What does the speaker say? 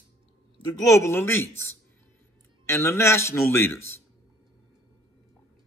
The global elites and the national leaders.